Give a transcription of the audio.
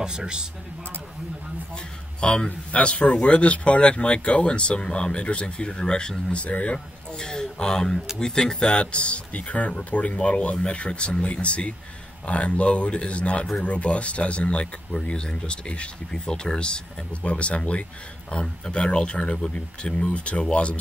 Browsers. As for where this project might go and some interesting future directions in this area, we think that the current reporting model of metrics and latency and load is not very robust, as in like we're using just HTTP filters and with WebAssembly. A better alternative would be to move to WASM.